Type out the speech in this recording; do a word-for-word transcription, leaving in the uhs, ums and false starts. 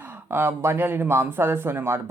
ಮನೆಯಲ್ಲಿ ಮಾಂಸಾಹಾರ ಸೇವನೆ.